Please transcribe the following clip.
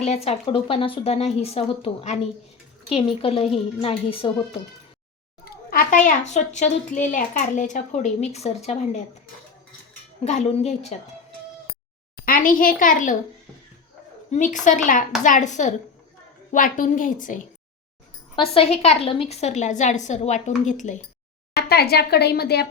कारल्याचा कडूपणासुद्धा नाहीसा होतो आणि केमिकलही नाहीसं होतं. आता या स्वच्छ धुतलेल्या कारल्याच्या फोडी मिक्सरच्या भांड्यात घालून घ्यायच्यात आणि हे कारलं मिक्सरला जाडसर वाटून घ्यायचंय. असं हे कारलं मिक्सरला जाडसर वाटून घेतलंय. आता ज्या कढईमध्ये